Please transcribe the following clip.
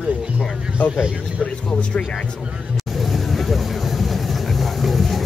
Real old car. Okay. But it's called a straight axle. I don't know. I'm not really sure.